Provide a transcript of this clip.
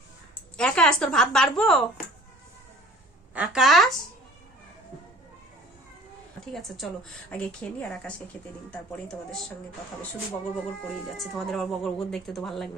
আকাশ, তোর ভাত বাড়বো? আকাশ, ঠিক আছে, চলো আগে খেয়ে নিই আর আকাশকে খেতে দিন, তারপরেই তোমাদের সঙ্গে কথা হবে। শুধু বগর বগর করেই যাচ্ছে, তোমাদের আবার বগর বগর দেখতে তো ভালো লাগবে।